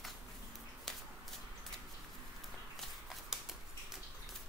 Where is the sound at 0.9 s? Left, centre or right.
Centre.